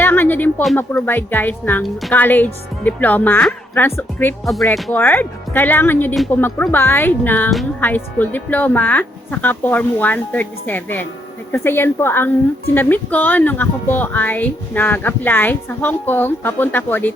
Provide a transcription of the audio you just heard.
Kailangan nyo din po ma-provide, guys, ng college diploma, transcript of record. Kailangan nyo din po mag-provide ng high school diploma, saka form 137. Kasi yan po ang sinubmit ko nung ako po ay nag-apply sa Hong Kong, papunta po dito.